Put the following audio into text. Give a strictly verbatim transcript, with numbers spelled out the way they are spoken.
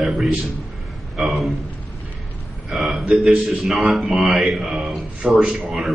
That reason. Um, uh, th- this is not my uh, first honor.